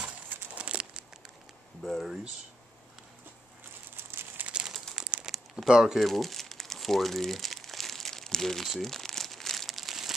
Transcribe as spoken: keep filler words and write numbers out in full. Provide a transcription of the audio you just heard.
Batteries. The power cable for the J V C.